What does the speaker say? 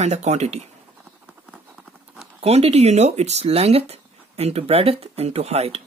Find the quantity. Quantity, you know, it's length into breadth into height.